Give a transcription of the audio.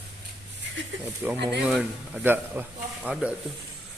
Tapi omongan ada lah, ada tuh.